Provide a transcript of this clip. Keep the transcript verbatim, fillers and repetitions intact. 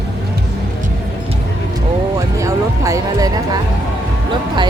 โอ้อันนี้เอารถไถมาเลยนะคะ รถไถ